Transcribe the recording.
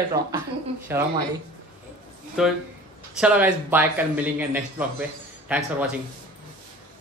शर्म आ रही। तो चलो गाइस बाय, कल मिलेंगे नेक्स्ट ब्लॉग पे। Thanks for watching.